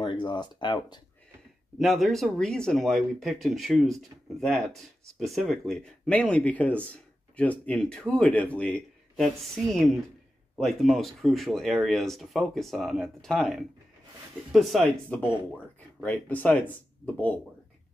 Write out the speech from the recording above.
Exhaust out. Now, there's a reason why we picked and chose that specifically, mainly because just intuitively, that seemed like the most crucial areas to focus on at the time, besides the bulwark, right? Besides the bulwark.